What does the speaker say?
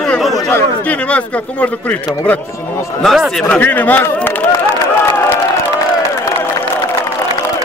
Skini masku ako možda pričamo, brate. Nas je, brate. Skini masku.